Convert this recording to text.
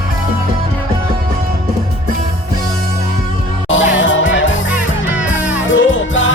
ลูก